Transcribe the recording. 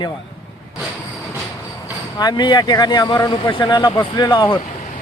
धन्यवाद. आम्ही या ठिकाणी आमरण उपोषणाला बसलेलो आहोत.